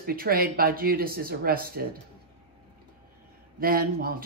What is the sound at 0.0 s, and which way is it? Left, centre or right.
Speech, right.